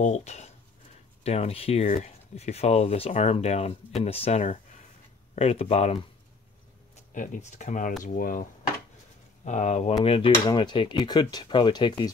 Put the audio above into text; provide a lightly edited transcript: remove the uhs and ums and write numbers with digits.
Bolt down here, if you follow this arm down in the center, right at the bottom, that needs to come out as well. What I'm going to do is I'm going to take, you could probably take these